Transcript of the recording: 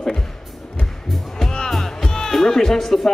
It represents the fact.